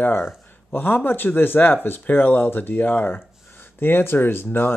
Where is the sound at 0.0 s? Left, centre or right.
Left.